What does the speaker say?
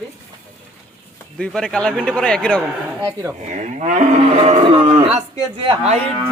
দুই পারে কালার প্রিন্টে পরে একই রকম। একই রকম। আজকে যে হাইট।